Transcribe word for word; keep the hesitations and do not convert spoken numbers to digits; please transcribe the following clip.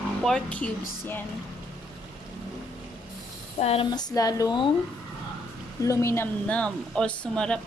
Pork cubes yan. Para mas lalong luminamnam o sumarap.